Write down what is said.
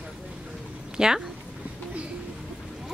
Yeah?